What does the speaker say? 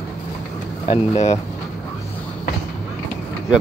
And